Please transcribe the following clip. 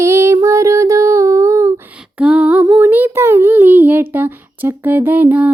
Marudu కాముని తల్లియట చక్కదనాల.